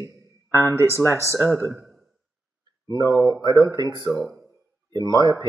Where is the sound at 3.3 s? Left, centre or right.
Right.